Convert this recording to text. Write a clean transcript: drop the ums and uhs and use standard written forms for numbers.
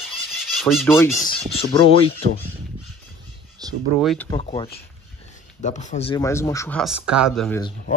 Foi 2, sobrou 8. Sobrou 8 pacotes. Dá pra fazer mais uma churrascada mesmo.